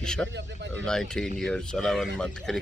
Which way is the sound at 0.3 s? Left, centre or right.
Right.